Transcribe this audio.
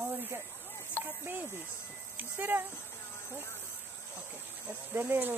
Already got cat babies. You see that? Okay, that's the little.